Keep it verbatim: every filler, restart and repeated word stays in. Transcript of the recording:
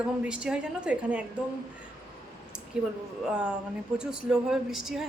এরকম বৃষ্টি হয় জানো তো, এখানে একদম কি বলবো, মানে প্রচুর স্লোভাবে বৃষ্টি হয়।